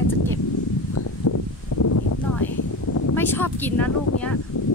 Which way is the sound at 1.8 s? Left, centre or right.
Left.